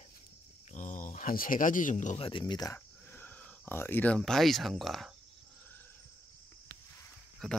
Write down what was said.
한 세 가지 정도가 됩니다. 이런 바위산과 그